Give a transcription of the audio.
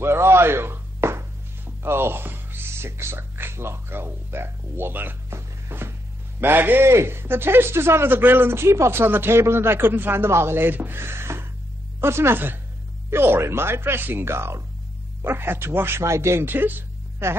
Where are you? Oh, 6 o'clock. Oh, that woman. Maggie! The toaster's on at the grill and the teapot's on the table and I couldn't find the marmalade. What's the matter? You're in my dressing gown. Well, I had to wash my dainties. I